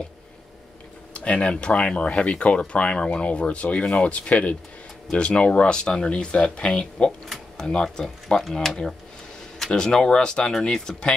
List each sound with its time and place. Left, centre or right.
1.1 s speech: left